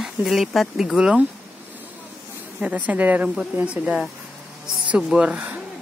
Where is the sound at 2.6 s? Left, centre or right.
Centre.